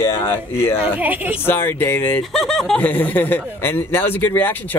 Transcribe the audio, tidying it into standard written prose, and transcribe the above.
Yeah. Okay. Sorry, David. And that was a good reaction.